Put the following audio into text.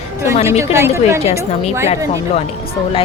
So మనం ఇక్కడ ఎందుకు వెయిట్ చేస్తున్నాం ఈ ప్లాట్ఫామ్లో అని. సో.